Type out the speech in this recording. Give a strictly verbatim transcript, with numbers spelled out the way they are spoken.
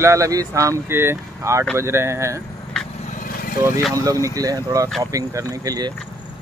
फिलहाल अभी शाम के आठ बज रहे हैं, तो अभी हम लोग निकले हैं थोड़ा शॉपिंग करने के लिए।